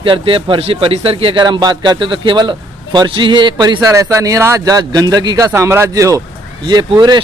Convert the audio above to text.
करते हैं फरशी परिसर की अगर हम बात करते हैं तो केवल फरशी ही एक परिसर ऐसा नहीं रहा जहाँ गंदगी का साम्राज्य हो। ये पूरे।